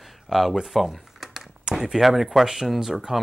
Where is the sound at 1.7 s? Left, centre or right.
Right.